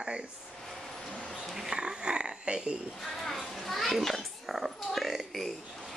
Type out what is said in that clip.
Guys. Hi. You look so pretty.